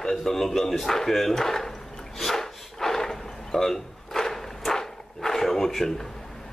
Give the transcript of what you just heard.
ההזדמנות גם להסתכל על אפשרות של.